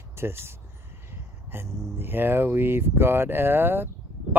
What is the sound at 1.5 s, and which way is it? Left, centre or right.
Speech, right.